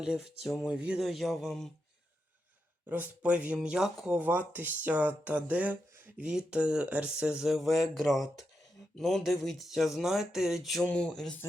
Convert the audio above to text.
В цьому відео я вам розповім, як ховатися та де від РСЗВ «Град». Ну, дивіться, знаєте, чому РСЗВ?